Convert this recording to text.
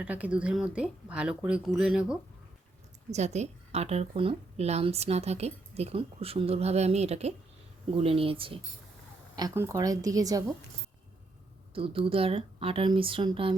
আটাটাকে দুধের মধ্যে ভালো করে গুলে নেব, যাতে আটার কোনো লাম্পস না থাকে। দেখুন, খুব সুন্দরভাবে আমি এটাকে গুলে নিয়েছি। এখন কড়াইয়ের দিকে যাব। তো দুধ আর আটার মিশ্রণটা আমি